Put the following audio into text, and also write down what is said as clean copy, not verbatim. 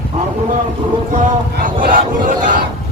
Akola पूर्वचा. Akola पूर्वचा.